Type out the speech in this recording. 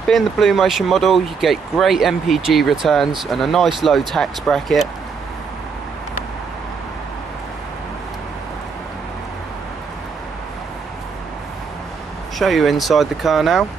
Being the BlueMotion model, you get great MPG returns and a nice low tax bracket. Show you inside the car now.